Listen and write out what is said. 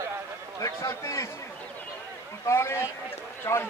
137, 39, 40।